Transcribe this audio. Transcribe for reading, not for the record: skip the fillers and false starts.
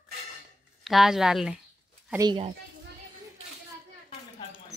घास डालने, हरी घास।